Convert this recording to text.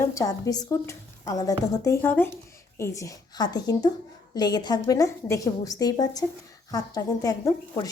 চাঁদ বিস্কুট আলাদা তো হতেই হবে। এই যে হাতে কিন্তু লেগে থাকবে না, দেখে বুঝতেই পারছেন হাতটা কিন্তু একদম পরিষ্কার।